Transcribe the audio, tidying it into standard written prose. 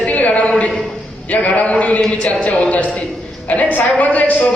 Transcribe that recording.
घडामोडी, या घडामोडी नेहमी चर्चा होत असते. अनेक साहेबांचा एक स्वभाव.